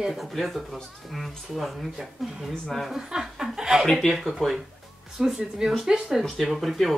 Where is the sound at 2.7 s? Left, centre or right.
Centre.